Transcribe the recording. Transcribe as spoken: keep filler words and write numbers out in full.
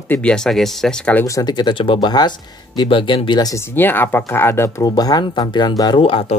Seperti biasa guys ya, sekaligus nanti kita coba bahas di bagian bilah sisinya apakah ada perubahan tampilan baru atau